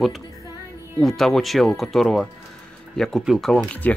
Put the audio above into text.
Вот у того чела, у которого я купил колонки.